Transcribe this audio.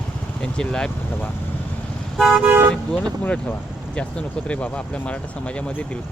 त्यांची लाईफ घडवा आणि दोनच मुलं ठेवा, जास्त नकोत रे बाबा. आपल्या मराठा समाजामध्ये बिलकुल.